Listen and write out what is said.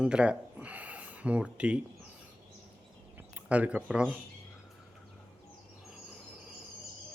சந்திரமூர்த்தி, அதுக்கப்புறம்.